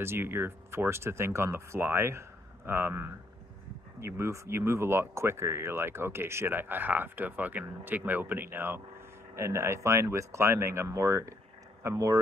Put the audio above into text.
You're forced to think on the fly. You move a lot quicker. You're like, okay, shit, I have to fucking take my opening now. And I find with climbing, I'm more